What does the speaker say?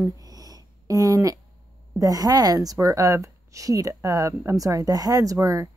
And the heads were of cheetah. The heads were